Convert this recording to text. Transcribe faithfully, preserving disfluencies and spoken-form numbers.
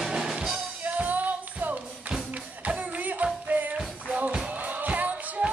Throw your soul through every open door. Count your